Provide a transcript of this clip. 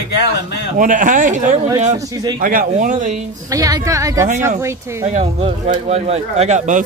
A gallon now. One, hey, there we go. I got one of these. Yeah, I got Subway too. Hang on, look, wait, wait, wait. I got both.